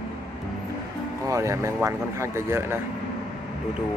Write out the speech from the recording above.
ก็เนี่ยแมงวันค่อนข้างจะเยอะนะ ดู